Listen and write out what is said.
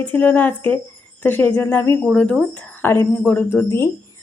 ছিল না আজকে, তো সেই জন্য আমি গুঁড়ো দুধ আর এমনি গরুর দুধ দিয়েই।